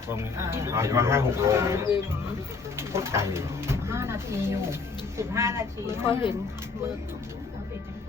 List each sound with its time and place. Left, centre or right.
0.3 s speech: centre